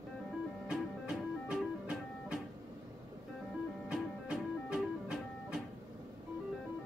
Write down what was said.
(no speech)